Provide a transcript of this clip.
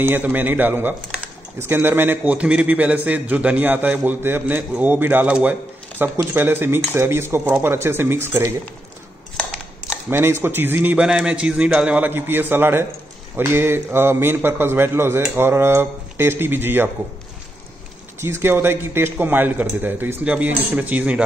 नहीं है तो मैं नहीं डालूंगा। इसके अंदर मैंने कोथिमीर भी पहले से, जो धनिया आता है बोलते हैं अपने, वो भी डाला हुआ है। सब कुछ पहले से मिक्स है। अभी इसको प्रॉपर अच्छे से मिक्स करेंगे। मैंने इसको चीज़ी नहीं बनाया, मैं चीज़ नहीं डालने वाला क्योंकि ये सलाद है और ये main purpose weight loss है और टेस्टी भी चाहिए आपको। चीज़ क्या होता है कि टेस्ट को माइल्ड कर देता है, तो इसलिए अभी इसमें चीज़ नहीं डाल।